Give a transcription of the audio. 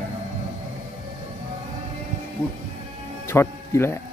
ช็อตที่แล้ว